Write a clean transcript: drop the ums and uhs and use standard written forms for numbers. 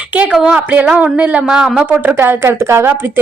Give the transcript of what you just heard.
கேட்கவும் அப்படியெல்லாம் ஒன்றும் இல்லைம்மா, அம்மா போட்டிருக்கிறதுக்காக அப்படி.